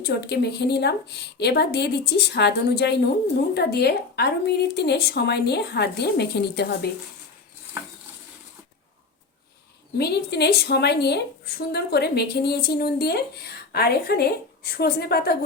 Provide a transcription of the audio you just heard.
চটকে মেখে নিলাম। এবার দিয়ে দিচ্ছি স্বাদ অনুযায়ী নুন। নুনটা দিয়ে আরও মিনিট তিনেক সময় নিয়ে হাত দিয়ে মেখে নিতে হবে। মিনিট তিনেক সময় নিয়ে সুন্দর করে মেখে নিয়েছি নুন দিয়ে। আর এখানে সজনে পাতাগুলো।